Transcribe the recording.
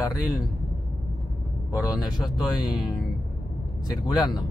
Carril por donde yo estoy circulando.